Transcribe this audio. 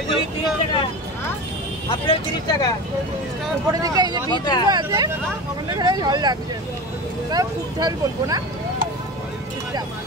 আপনার 30 টাকা। উপরের দিকে এই যে বিটগুলো আছে, ওখানে খেলে ঝাল লাগছে, তা খুব ঝাল বলবো না, ঠিকঠাক।